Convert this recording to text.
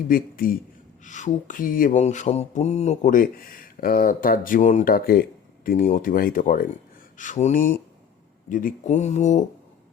ব্যক্তি সুখী এবং সম্পূর্ণ করে তার জীবনটাকে তিনি অতিবাহিত করেন। শনি যদি কুম্ভ